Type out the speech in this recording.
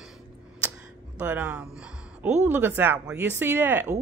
But, ooh, look at that one. You see that?